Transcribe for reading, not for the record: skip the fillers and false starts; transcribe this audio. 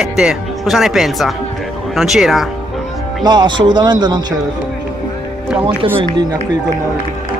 Cosa ne pensa? Non c'era? No, assolutamente non c'era il fuorigioco. Siamo anche noi in linea qui con noi.